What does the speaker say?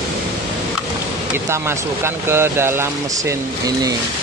Kita masukkan ke dalam mesin ini.